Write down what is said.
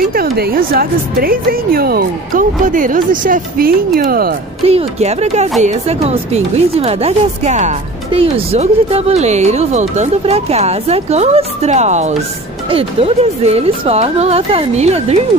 Tem também os jogos 3 em 1, com o poderoso chefinho. Tem o quebra-cabeça com os pinguins de Madagascar. Tem o jogo de tabuleiro voltando pra casa com os Trolls. E todos eles formam a família Dream.